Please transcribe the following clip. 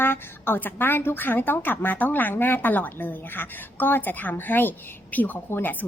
ออกจากบ้านทุกครั้งต้องกลับมาต้องล้างหน้าตลอดเลยนะคะ ก็จะทำให้ผิวของคุณเนี่ย